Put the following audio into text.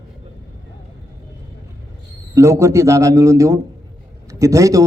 लवकर ती जागा मिळवून देऊन तिथंही तो.